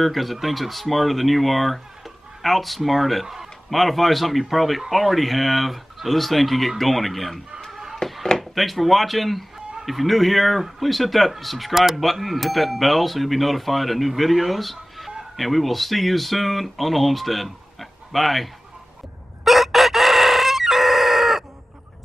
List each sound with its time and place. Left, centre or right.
0.0 s speech: centre
8.0 s chop: centre
8.4 s speech: centre
11.7 s speech: centre
12.0 s speech: centre
19.4 s crowing: centre